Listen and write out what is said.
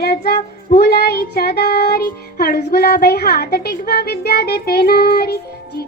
जा भुलाईच्या दारी, हळूच गुलाबाई हात टेकवा, विद्या देते नारी. जी.